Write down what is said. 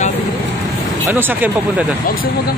Anong sakyan papunta doon? Gusto mo.